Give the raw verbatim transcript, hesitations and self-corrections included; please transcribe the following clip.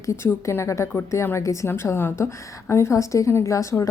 কিছু কেনাকাটা করতে আমরা গেছিলাম সাধারণত। আমি ফার্স্টে এখানে গ্লাস হোল্ডার।